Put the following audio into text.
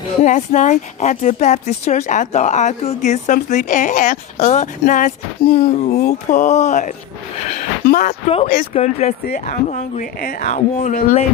Last night at the Baptist church, I thought I could get some sleep and have a nice Newport. My throat is congested, I'm hungry, and I want to lay.